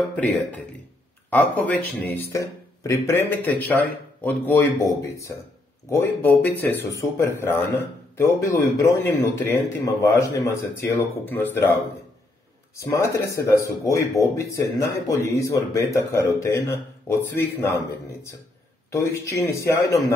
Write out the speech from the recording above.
Prijatelji, ako već niste, pripremite čaj od goji bobica. Goji bobice su super hrana te obiluju brojnim nutrijentima važnima za cjelokupno zdravlje. Smatra se da su goji bobice najbolji izvor beta-karotena od svih namirnica. To ih čini sjajnom